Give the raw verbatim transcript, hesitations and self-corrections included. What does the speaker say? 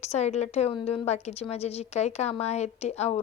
साईडला ठेवून देऊन बाकीची माझी जी काही कामं आहेत ती आवरून.